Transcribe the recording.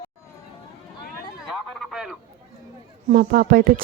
మా పాప అయితే.